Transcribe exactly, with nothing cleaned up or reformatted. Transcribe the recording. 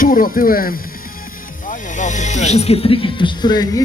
Czuro tyłem. Wszystkie triki, które nie